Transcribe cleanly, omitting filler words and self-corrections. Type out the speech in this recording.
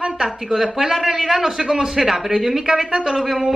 Fantástico. Después la realidad no sé cómo será, pero yo en mi cabeza todo lo veo muy